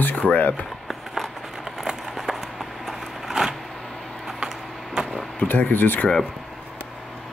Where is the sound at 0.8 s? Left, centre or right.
Centre.